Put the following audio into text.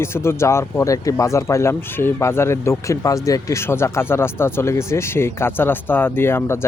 কিছু দূর যাওয়ার পর একটি বাজার পাইলাম। সেই বাজারের দক্ষিণ পাশ দিয়ে একটি সোজা কাঁচা রাস্তা চলে গেছে। সেই কাঁচা রাস্তা দিয়ে আমরা।